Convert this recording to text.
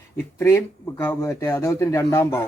ഇത്രയും മറ്റേ അതേപോലെ തന്നെ രണ്ടാം ഭാവം.